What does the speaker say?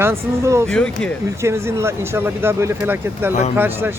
Şansınız bol olsun. Diyor ki- Ülkemizin inşallah bir daha böyle felaketlerle Amin. karşılaşmayız.